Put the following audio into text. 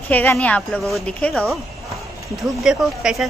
दिखेगा नहीं आप लोगों को, दिखेगा वो? धूप देखो कैसा।